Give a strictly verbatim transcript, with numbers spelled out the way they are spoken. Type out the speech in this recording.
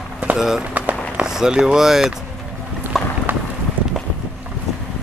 Э, заливает.